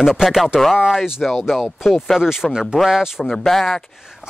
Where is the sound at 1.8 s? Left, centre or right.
Centre.